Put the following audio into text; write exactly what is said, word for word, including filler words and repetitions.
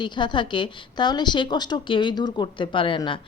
লেখা থাকে তাহলে সে কষ্ট কেউই দূর করতে পারে না।